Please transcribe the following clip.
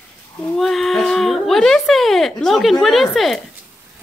Wow. What is it? It's Logan, what is it?